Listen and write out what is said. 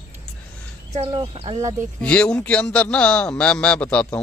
चलो अल्लाह देख। ये उनके अंदर ना, मैं बताता हूँ।